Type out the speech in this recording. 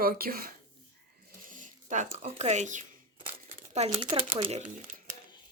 Років. Так, окей. Палітра кольорів.